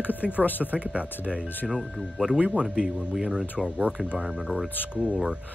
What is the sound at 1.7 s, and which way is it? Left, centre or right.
Speech, centre.